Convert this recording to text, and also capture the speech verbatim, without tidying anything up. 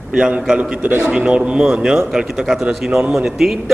Yang kalau kita dari segi normalnya, kalau kita kata dari segi normalnya tidak.